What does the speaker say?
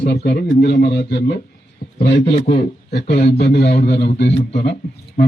సర్కారు ఇందిరమ్మ రాజ్యంలో రైతులకు ఎక్కడ ఇబ్బంది కాకూడదనే ఉద్దేశంతోన.